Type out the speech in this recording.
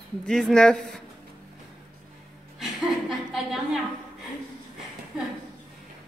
19. La dernière.